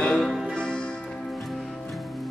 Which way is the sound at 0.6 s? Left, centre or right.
Centre.